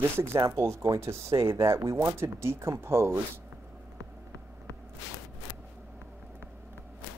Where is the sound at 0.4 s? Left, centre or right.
Right.